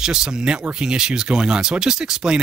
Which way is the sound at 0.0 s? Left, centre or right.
Centre.